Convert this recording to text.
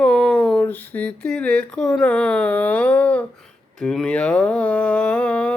মোর স্মৃতি রেখো না তুমি।